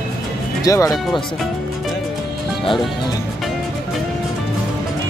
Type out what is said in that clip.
Gyebaleko base. Kale.